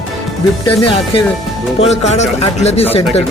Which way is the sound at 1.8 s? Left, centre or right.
Left.